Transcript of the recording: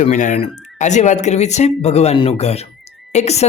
સ્વામિનારાયણ. આજે વાત કરવી છે ભગવાનનું ઘર. એક.